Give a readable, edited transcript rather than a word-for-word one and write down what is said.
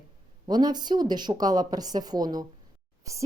Вона всюди шукала Персефону. Всі